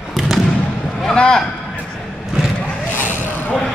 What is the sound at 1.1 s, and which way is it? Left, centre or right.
Speech, centre.